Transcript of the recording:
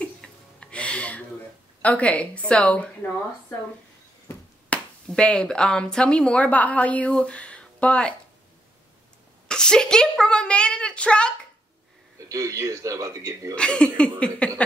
That's what I'm really at. Okay, so babe, tell me more about how you bought chicken from a man in a truck. Dude, you is not about to get me on the camera right now.